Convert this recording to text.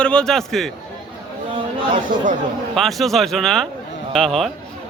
বলছে আজকে? 500-600 না? হয়।